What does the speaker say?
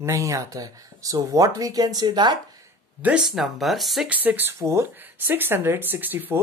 नहीं आता है। So what we can say that this number 664